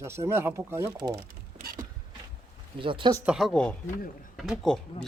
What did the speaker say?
자, 세면 한 폭 까였고 이제 테스트하고 묶고.